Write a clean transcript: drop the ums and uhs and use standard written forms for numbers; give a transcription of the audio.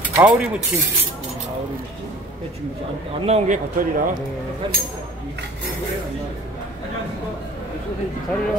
가오리 무침. 가오리 무침. 배추김치. 안 나온 게 겉절이랑. 네.